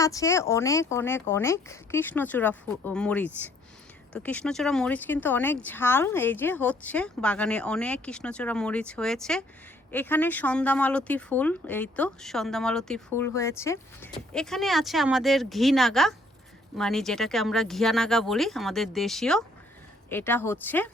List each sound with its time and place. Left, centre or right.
0.0 s speech: centre